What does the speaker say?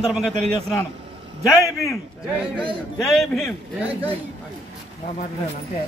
సందర్భంగా తెలియజేస్తున్నాను. జై భీమ్, జై భీమ్.